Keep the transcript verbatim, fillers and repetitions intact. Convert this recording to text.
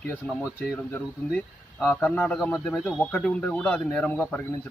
Case నమోదు చేయడం జరుగుతుంది. ఆ కర్ణాటక మద్యం అయితే ఒక్కటి ఉంటే కూడా అది నేరంగా పరిగణించ.